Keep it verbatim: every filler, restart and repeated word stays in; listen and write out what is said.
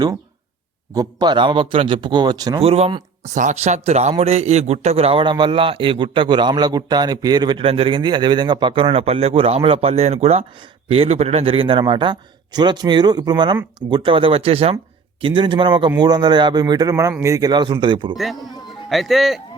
గొప్ప రామభక్తులను చెప్పుకోవచ్చును. పూర్వం సాక్షాత్తు రాముడే ఈ గుట్టకు రావడం వల్ల ఈ గుట్టకు రాముల గుట్ట అని పేరు పెట్టడం జరిగింది. అదేవిధంగా పక్కనున్న పల్లెకు రాముల పల్లె అని కూడా పేర్లు పెట్టడం జరిగిందనమాట. చూడొచ్చు మీరు. ఇప్పుడు మనం గుట్ట వద్దకు వచ్చేసాం. కింది నుంచి మనం ఒక మూడు వందల యాభై మీటర్లు మనం మీదకి వెళ్ళాల్సి ఉంటుంది ఇప్పుడు. అయితే.